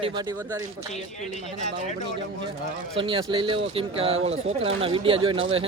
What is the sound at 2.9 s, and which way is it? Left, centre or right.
Speech, centre.